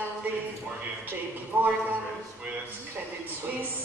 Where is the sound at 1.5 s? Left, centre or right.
Right.